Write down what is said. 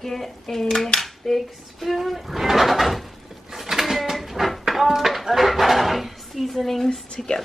Get a big spoon and stir all of the seasonings together.